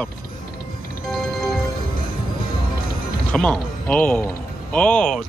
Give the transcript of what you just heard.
Come on. Oh, oh.